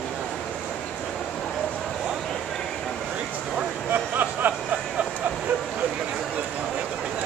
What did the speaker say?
Great story.